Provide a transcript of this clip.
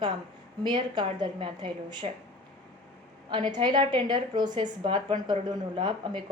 કામ મેયર કાળ દરમિયાન થયેલું છે અને થયેલા ટેન્ડર પ્રોસેસ બાદ પણ કરોડોનો લાભ અમે.